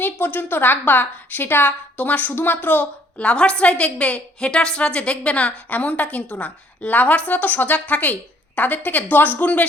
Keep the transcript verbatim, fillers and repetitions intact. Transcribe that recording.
Minute পর্যন্ত রাখবা, সেটা তোমার শুধুমাত্র লাভার্সরাই দেখবে, হেটার্সরা যে দেখবে না এমনটা কিন্তু না। লাভার্সরা তো সজাগ থাকেই, তাদের থেকে দশ গুণ বেশি।